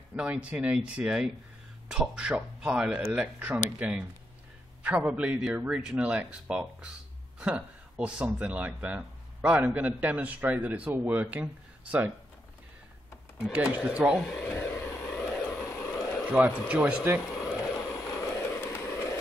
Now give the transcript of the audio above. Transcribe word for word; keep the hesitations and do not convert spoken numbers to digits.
nineteen eighty-eight Top Shot Pilot electronic game. Probably the original Xbox, or something like that. Right, I'm gonna demonstrate that it's all working. So, engage the throttle, drive the joystick.